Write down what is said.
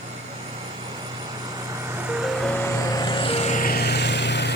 (no speech)